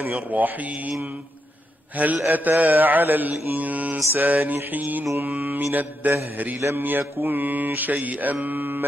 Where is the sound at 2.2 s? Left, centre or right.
Right.